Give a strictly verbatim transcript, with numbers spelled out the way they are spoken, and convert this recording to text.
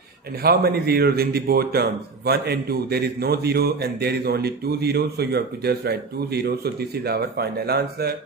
And how many zeros in the both terms? one and two. There is no zero and there is only two zeros, so you have to just write two zeros. So this is our final answer.